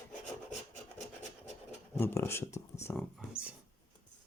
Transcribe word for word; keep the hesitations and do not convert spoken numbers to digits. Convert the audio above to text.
No proszę, tu na samym końcu.